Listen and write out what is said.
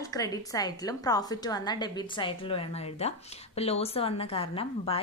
Credit സൈഡിലും profit വന്നാൽ debit സൈഡിലും വേണം എഴുതുക. അപ്പോൾ ലോസ് വന്ന കാരണം ബൈ.